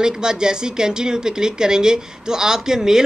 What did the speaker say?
के बाद जैसे ही कंटिन्यू पे क्लिक करेंगे तो आपके मेल।